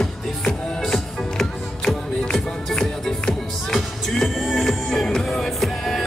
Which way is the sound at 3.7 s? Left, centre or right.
Centre.